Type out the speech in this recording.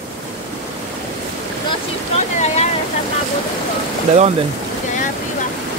Los chiflones de allá están más bonitos. ¿De dónde? De allá arriba.